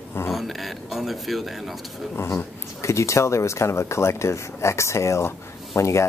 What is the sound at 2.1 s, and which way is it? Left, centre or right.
Speech, left.